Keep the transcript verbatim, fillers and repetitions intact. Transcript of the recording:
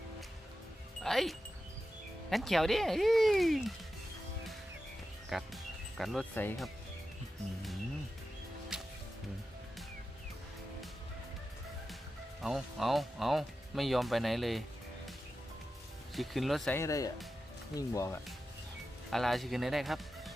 ไอ้ กันเขียวดิเอ้ย กัดกัดรถใสครับ อื้อหือ เอาเอาเอาไม่ยอมไปไหนเลย สิขึ้นรถใสให้ได้อะ ยิ่งบอกอะ อะไรสิขึ้นให้ได้ครับ